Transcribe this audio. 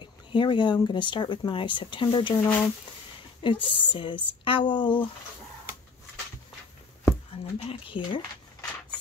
Here we go. I'm going to start with my September journal. It says owl on the back here.